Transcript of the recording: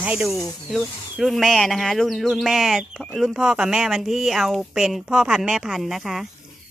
ให้ดู รุ่นแม่นะคะ รุ่นแม่รุ่นพ่อกับแม่มันที่เอาเป็นพ่อพันธุ์แม่พันธุ์นะคะ